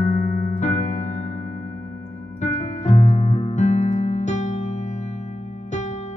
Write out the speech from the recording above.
(no speech)